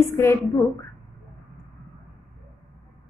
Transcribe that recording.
Great book.